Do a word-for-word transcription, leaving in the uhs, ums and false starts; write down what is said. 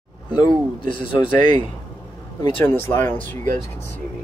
Hello, this is Jose. Let me turn this light on so you guys can see me.